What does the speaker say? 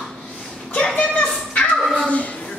Get this out!